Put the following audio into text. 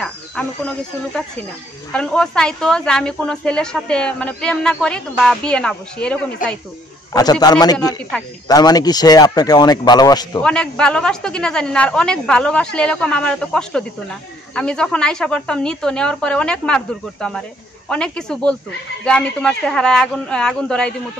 আমি কোনো কিছু লুকাচ্ছি না, কারণ ও চাইতো যে আমি কোনো ছেলের সাথে মানে প্রেম না করি বা বিয়ে না বসি, এরকমই চাইতো। আচ্ছা, তার মানে কি সে আপনাকে অনেক ভালোবাসতো? অনেক ভালোবাসতো কিনা জানি না, আর অনেক ভালোবাসলে এরকম আমার তো কষ্ট দিত না। আমি যখন আইসা পড়তাম নিত, নেওয়ার পরে অনেক মারধর করতো আমারে, অনেক কিছু বলতো যে আমি তোমার চেহারায় আগুন আগুন ধরাই দিব।